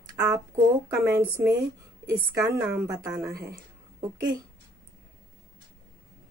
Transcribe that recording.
आपको कमेंट्स में इसका नाम बताना है। ओके।